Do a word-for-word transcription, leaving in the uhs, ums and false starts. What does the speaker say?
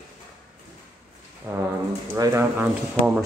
Um, right out onto Palmer.